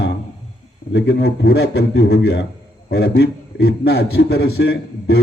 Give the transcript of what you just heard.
लेकिन वो पूरा पलटी हो गया और अभी इतना अच्छी तरह से।